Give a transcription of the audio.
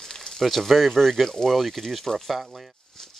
But it's a very, very good oil you could use for a fat lamb.